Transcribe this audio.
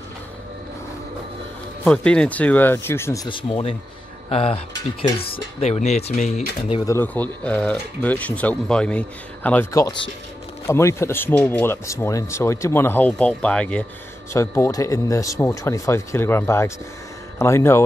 Well, I've been into Jewson's this morning because they were near to me and they were the local merchants open by me, and I'm only putting a small wall up this morning, so I didn't want a whole bulk bag here, so I bought it in the small 25 kilogram bags. And I know